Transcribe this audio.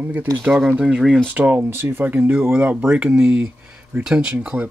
Let me get these doggone things reinstalled and see if I can do it without breaking the retention clip.